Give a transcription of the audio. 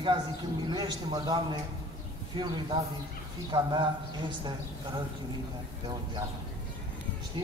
Zicând: miluiește-mă, Doamne, Fiul lui David, fiica mea este rău chinuită de un diavol. Știi?